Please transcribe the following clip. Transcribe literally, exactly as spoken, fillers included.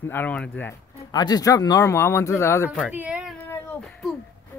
I don't want to do that. I'll just drop normal. I want to do the other part. In the air and then I go boom.